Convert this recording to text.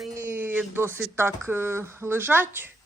Вони досить так лежать.